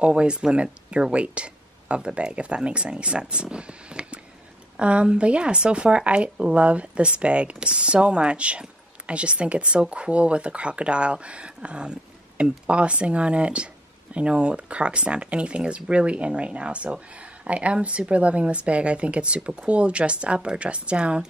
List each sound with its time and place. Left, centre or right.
0.0 s a woman's voice: right